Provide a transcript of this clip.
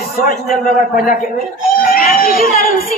ᱥᱚᱡ ᱧᱮᱞ ᱢᱮ, ᱵᱟᱭ ᱯᱟᱸᱡᱟ ᱠᱮᱫ ᱢᱮ᱾ ᱠᱷᱤᱡᱩᱨ ᱫᱟᱨᱮ ᱦᱩᱥᱤ᱾